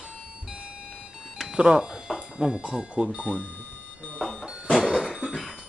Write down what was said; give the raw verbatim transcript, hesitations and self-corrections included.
それは、もうこう、こう、こう。そうか。